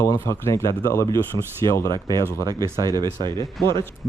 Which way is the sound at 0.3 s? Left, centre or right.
Left.